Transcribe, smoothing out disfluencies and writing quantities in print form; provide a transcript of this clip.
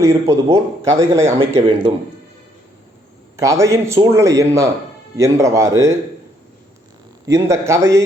இருப்பது போல் கதைகளை அமைக்க வேண்டும். கதையின் சூழ்நிலை என்ன என்றவாறு இந்த கதையை.